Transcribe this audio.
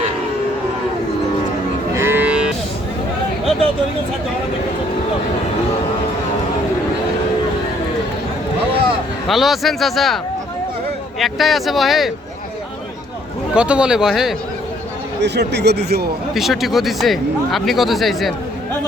ভালো আছেন চাচা? একটাই আছে বহে, কত বলে বহে? 63 করে দিছে। 63 কত দিছে। আপনি কত চাইছেন?